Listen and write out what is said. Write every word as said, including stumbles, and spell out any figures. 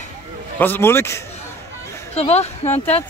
Was het moeilijk? Ça va, na een tijd.